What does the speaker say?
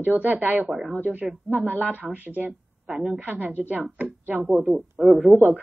就再待一会儿，然后就是慢慢拉长时间，反正看看就这样这样过渡。如果。